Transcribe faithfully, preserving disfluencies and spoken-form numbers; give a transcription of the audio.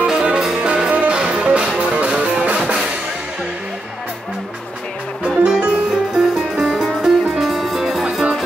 Oh my god.